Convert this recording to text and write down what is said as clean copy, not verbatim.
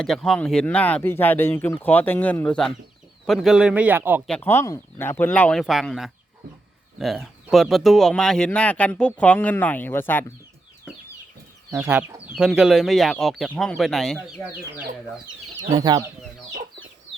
จากห้องเห็นหน้าพี่ชายเดยังกึมขอแต่เงินว่าสันเพิ่นก็เลยไม่อยากออกจากห้องนะเพิ่นเล่าให้ฟังนะ เออเปิดประตูออกมาเห็นหน้ากันปุ๊บขอเงินหน่อยว่าสัน นะครับ เพิ่นก็เลยไม่อยากออกจากห้องไปไหน นะครับ